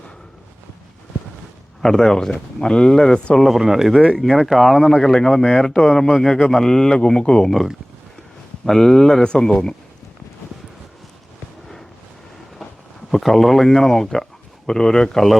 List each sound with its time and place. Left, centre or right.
1.8 s speech: centre
3.4 s speech: centre
8.6 s speech: centre
13.1 s speech: centre